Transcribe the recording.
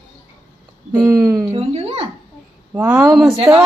ठेवून घेऊया. वाव, मस्त.